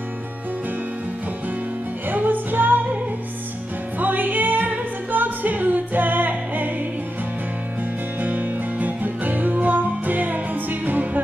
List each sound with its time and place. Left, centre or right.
2.0 s music: right
4.0 s music: right
8.2 s music: right